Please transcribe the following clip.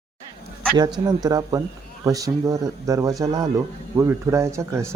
याच्यानंतर आपण पश्चिम दरवाजाला आलो व विठुरायाच्या कळसा.